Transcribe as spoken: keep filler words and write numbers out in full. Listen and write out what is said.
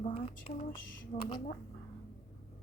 Бачимо, що вона.